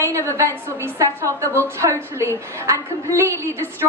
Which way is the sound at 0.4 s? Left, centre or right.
Right.